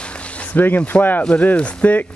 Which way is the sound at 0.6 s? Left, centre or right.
Left.